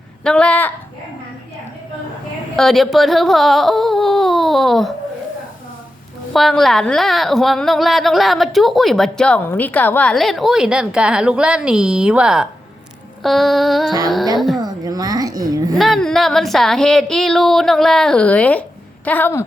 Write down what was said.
น้องละ เออ เดี๋ยวเปิดหื้อผ่อ โอ้ ห่วงหลานละ ห่วงน้องละ น้องละมาจุอุ้ยบ่จ้อง นี่กะว่าเล่นอุ้ยนั่นกะหาลูกหลานหนีว่ะ เออ ถามกั๋นว่าจะมาอีก นั่นน่ะมันสาเหตุอี้ลูน้องละเหย ถ้าเฮา